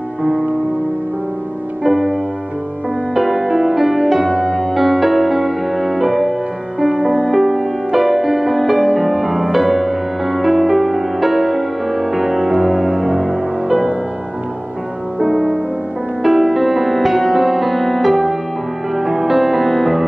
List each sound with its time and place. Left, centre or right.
0.2 s music: right
3.2 s music: centre
6.9 s music: right
7.2 s music: centre
13.0 s music: right
15.1 s music: right
16.2 s music: centre